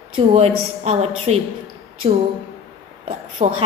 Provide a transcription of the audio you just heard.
Towards our trip for.